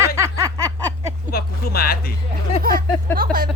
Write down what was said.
กูว่ากูคือหมาติ เอาไป